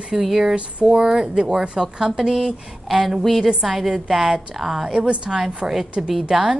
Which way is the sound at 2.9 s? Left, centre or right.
Centre.